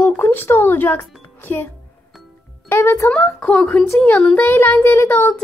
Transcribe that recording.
Korkunç da olacak ki. Evet ama korkuncun yanında eğlenceli de olacak.